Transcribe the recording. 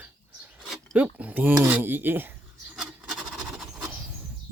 ปึ๊บ นี่อีก